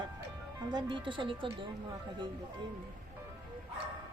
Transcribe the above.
Hanggang dito sa likod, oh, mga kahilot. Ayun, oh.